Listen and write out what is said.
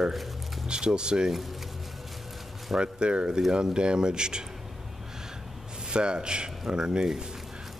You still see right there the undamaged thatch underneath.